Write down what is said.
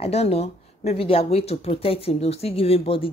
I don't know. Maybe they are going to protect him. They'll still give him body.